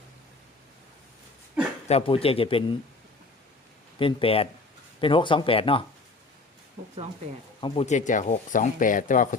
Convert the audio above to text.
แต่ปูเจ๊กจะเป็น8เป็น628เนาะ 628 ของปูเจ๊กจะ628แต่ว่า